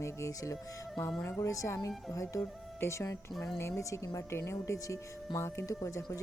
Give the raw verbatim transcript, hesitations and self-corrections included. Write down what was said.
গিয়েছিল। মা মনে করেছে আমি হয়তো স্টেশনে মানে নেমেছি কিংবা ট্রেনে উঠেছি, মা কিন্তু খোঁজাখুঁজি।